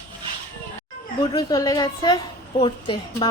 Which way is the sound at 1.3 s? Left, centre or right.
Centre.